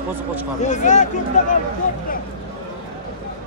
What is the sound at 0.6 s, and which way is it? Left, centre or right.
Speech, centre.